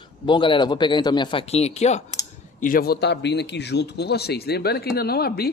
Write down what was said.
Bom, galera, vou pegar então minha faquinha aqui, ó, e já vou tá abrindo aqui junto com vocês. Lembrando que ainda não abri.